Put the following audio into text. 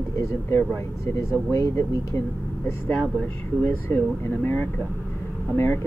Isn't their rights. It is a way that we can establish who is who in America. American.